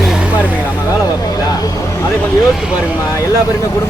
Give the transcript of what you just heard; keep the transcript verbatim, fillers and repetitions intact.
சும்மா இருப்பீங்களாம்மா? வேலை பார்ப்பீங்களா? அதை கொஞ்சம் யோசிச்சு பாருங்கம்மா. எல்லா பேருமே குடும்பம்.